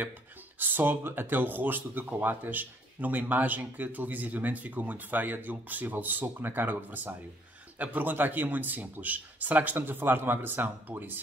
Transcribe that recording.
Sobe até o rosto de Coates numa imagem que televisivamente ficou muito feia de um possível soco na cara do adversário. A pergunta aqui é muito simples. Será que estamos a falar de uma agressão pura e